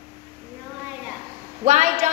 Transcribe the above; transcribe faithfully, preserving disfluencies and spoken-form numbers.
No idea. Why don't